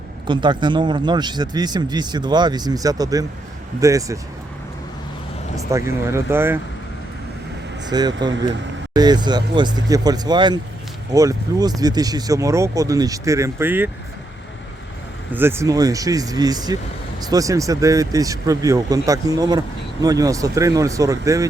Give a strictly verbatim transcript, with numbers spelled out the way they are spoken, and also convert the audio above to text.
Контактний номер нуль шістдесят вісім двісті два вісімдесят один десять. Ось так він виглядає. Цей автомобіль. Здається, ось такий Volkswagen Golf Plus дві тисячі сьомого року, один і чотири M P I за ціною шість тисяч двісті, сто сімдесят дев'ять тисяч пробігу. Контактний номер нуль дев'яносто три нуль сорок дев'ять.